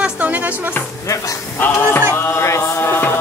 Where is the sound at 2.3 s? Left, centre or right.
Left.